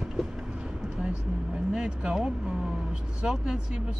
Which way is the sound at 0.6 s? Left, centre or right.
Right.